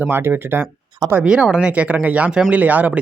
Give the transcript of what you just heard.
மாட்டி விட்டுட்டேன். அப்போ வீரா உடனே கேட்குறாங்க, என் ஃபேமிலியில் யார் அப்படி